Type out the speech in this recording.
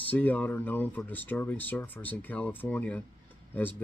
Sea otter known for disturbing surfers in California has